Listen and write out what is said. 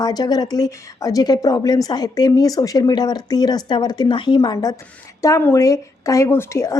माझ्या घरातली जे काही प्रॉब्लेम्स आहेत ते मी सोशल मीडियावरती, रस्त्यावरती नाही मांडत. त्यामुळे काही गोष्टी.